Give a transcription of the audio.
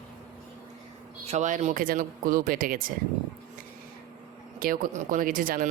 সবার মুখে যেন কুলুপ এঁটে গেছে, কেউ কোনো কিছু জানে না।